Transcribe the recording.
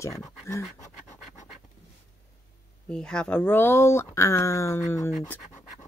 Gem. We have a roll and